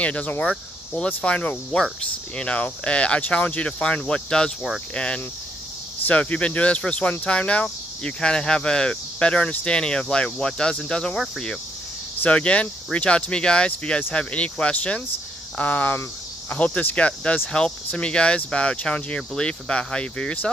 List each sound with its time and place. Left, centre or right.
0.0 s speech: left